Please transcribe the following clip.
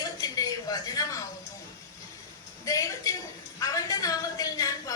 ദൈവത്തിന്റെ വചനമാവുന്നു. ദൈവത്തിൻ അവന്റെ നാമത്തിൽ ഞാൻ.